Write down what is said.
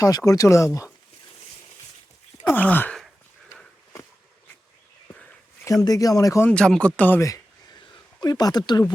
শ্বাস করে চলে যাবো। এখান থেকে আমার এখন জাম্প করতে হবে ওই পাথরটার উপর।